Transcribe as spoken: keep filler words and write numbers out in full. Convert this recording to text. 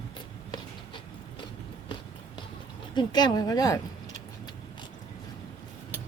กินแก้มกันก็ได้